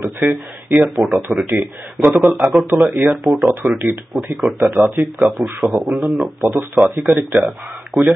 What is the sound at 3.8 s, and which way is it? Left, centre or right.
Speech, centre.